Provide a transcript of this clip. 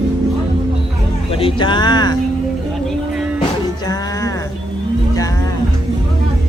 สวัสดีจ้า สวัสดีค่ะ สวัสดีจ้า จ้า